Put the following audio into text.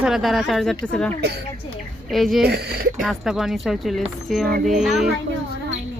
সারা দাঁড়া, চার্জারটা সারা। এই যে নাস্তা পানি সব চলে এসছে আমাদের।